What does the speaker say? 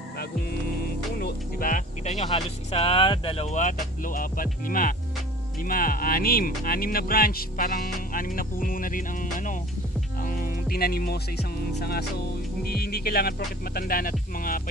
Bagong puno, di ba? Kita nyo halos isa, dalawa, tatlo, apat, lima. Lima, anim. Anim na branch, parang anim na puno na rin ang tinanim mo sa isang sanga. So hindi kailangan porket matanda na at mga